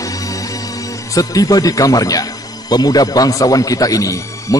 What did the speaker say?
Setiba di kamarnya, pemuda bangsawan kita ini.